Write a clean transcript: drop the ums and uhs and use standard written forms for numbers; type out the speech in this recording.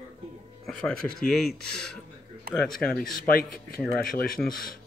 558. That's going to be Spike. Congratulations.